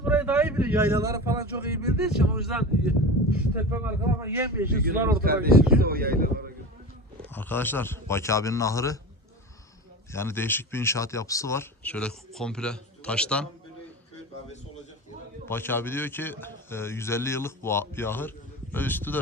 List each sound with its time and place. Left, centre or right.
0.0 s speech: centre
5.1 s speech: right
7.3 s a man's voice: centre
10.1 s a man's voice: centre
15.4 s a man's voice: centre